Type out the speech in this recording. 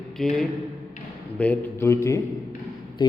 একটি বেড, দুইটি।